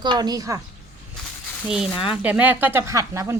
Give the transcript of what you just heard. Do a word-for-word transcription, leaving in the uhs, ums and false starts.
ก็นี่ค่ะ นี่นะ เดี๋ยวแม่ก็จะผัดนะเ